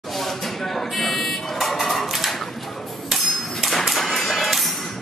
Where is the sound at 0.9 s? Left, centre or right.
Centre.